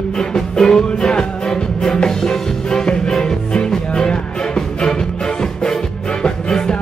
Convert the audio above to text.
For love, baby, it's in your eyes. Bright as the